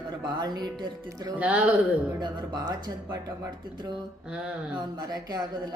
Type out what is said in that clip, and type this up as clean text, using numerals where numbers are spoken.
ಅವ್ರು ಭಾಳ ನೀಟ್ ಇರ್ತಿದ್ರು. ಮೇಡಮ್ ಅವ್ರು ಭಾಳ ಚಂದ ಪಾಠ ಮಾಡ್ತಿದ್ರು. ಅವ್ನ ಮರೆಯೋಕೆ ಆಗೋದಿಲ್ಲ.